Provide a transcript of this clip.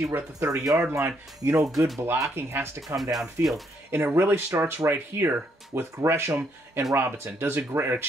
We're at the 30-yard line. You know, good blocking has to come downfield. And it really starts right here with Gresham and Robinson. Does a great,